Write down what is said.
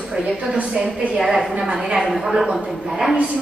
Proyectos docentes ya de alguna manera a lo mejor lo contemplarán y si